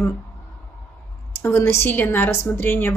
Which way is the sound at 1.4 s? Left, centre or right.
Left.